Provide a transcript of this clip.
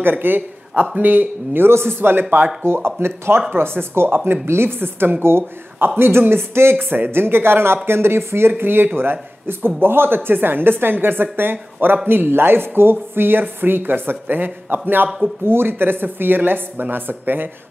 करके अपने न्यूरोसिस वाले पार्ट को, अपने थॉट प्रोसेस को, अपने बिलीफ सिस्टम को, अपनी जो मिस्टेक्स है जिनके कारण आपके अंदर ये फियर क्रिएट हो रहा है, इसको बहुत अच्छे से अंडरस्टैंड कर सकते हैं और अपनी लाइफ को फियर फ्री कर सकते हैं, अपने आप को पूरी तरह से फियरलेस बना सकते हैं।